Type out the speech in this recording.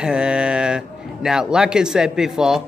Now, like I said before,